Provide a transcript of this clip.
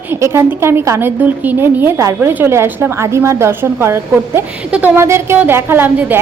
এখান থেকে আমি কানের দুল কিনে নিয়ে তারপরে চলে আসলাম আদিমার দর্শন করতে। তো তোমাদেরকেও দেখালাম যে।